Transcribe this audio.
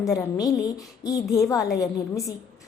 ಮೇಲೆ ಈ ದೇವಾಲಯ ನಿರ್ಮಿಸಿ.